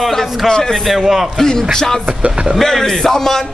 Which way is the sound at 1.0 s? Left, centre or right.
Centre.